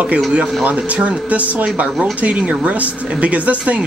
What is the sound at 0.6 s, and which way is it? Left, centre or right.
Speech, right.